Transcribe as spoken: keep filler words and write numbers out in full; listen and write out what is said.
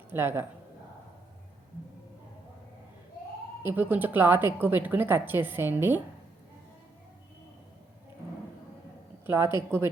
ఇలాగా ఇప్పుడు కొంచెం క్లాత్ ఎక్కువ పెట్టుకుని కట్ చేసేయండి. క్లాత్ ఎక్కువ.